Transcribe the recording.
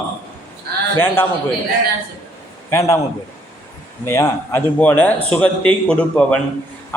வேண்டாமல் போயிடும், வேண்டாமல் போயிடும் இல்லையா? அதுபோல் சுகத்தை கொடுப்பவன்.